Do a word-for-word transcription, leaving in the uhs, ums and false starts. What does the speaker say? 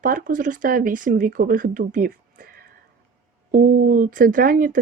Парку зростає вісім вікових дубів. У центральній та